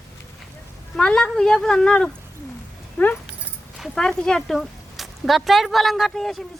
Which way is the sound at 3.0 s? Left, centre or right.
Left.